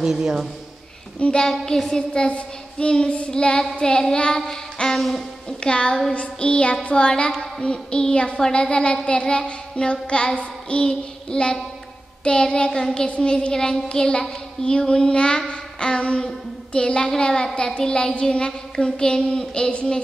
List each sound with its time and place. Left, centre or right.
0.0 s a man's voice: centre
1.3 s a woman's voice: centre
2.0 s child singing: centre
4.8 s a woman's voice: centre
5.6 s child singing: centre
16.3 s a sound: centre
17.1 s child singing: centre